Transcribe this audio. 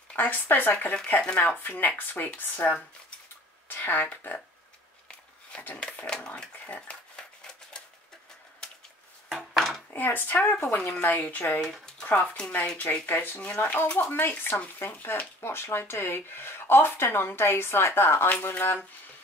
I suppose I could have kept them out for next week's tag, but I didn't feel like it. Yeah, it's terrible when your mojo, crafty mojo goes and you're like, oh, what, make something, but what shall I do? Often on days like that, I will